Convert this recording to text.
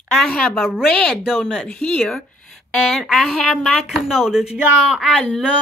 I have a red donut here. And I have my cannolis. Y'all, I love